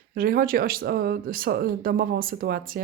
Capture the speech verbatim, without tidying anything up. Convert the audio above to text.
Jeżeli chodzi o, o, domową sytuację,